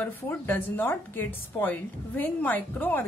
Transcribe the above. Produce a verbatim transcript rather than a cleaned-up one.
Food does not get spoiled when micro.